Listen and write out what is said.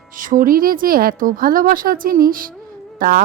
শরীরে যে এত ভালোবাসার জিনিস তা।